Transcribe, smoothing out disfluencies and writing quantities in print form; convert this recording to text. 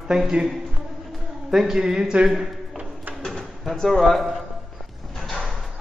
Thank you. Thank you, you too. That's all right.